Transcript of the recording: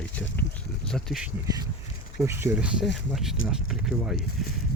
Тут затишніше. Ось через це, бачите, нас прикриває.